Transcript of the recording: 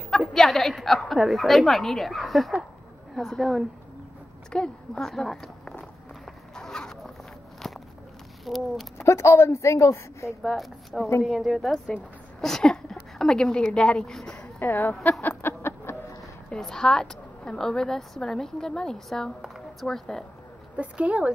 Yeah, there you go. That'd be funny. They might need it. How's it going? It's good. I'm hot. It's hot. Ooh. What's all them singles? Big bucks. Oh, what are you going to do with those singles? I'm going to give them to your daddy. Oh. It is hot. I'm over this, but I'm making good money, so it's worth it. The scale is